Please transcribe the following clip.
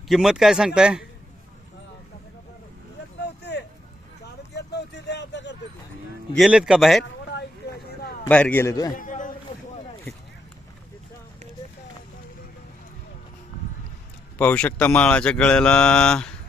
किंमत काय सांगताय? गेलेत का बाहेर? बाहेर गेलेत होय. पाहू शकता माळाच्या गळ्याला.